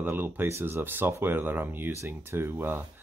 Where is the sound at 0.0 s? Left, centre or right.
Right.